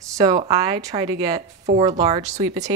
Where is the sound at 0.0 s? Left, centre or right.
Centre.